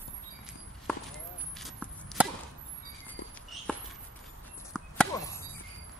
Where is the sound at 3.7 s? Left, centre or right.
Centre.